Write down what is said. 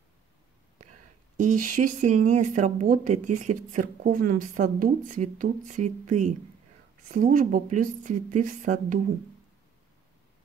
И еще сильнее сработает, если в церковном саду цветут цветы. Служба плюс цветы в саду.